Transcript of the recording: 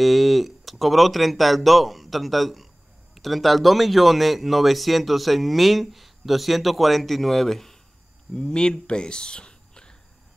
Cobró 32.906.249 mil pesos.